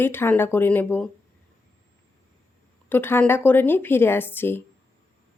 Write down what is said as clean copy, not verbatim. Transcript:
ঠান্ডা করে নেব। তো ঠান্ডা করে নিয়ে ফিরে আসছি।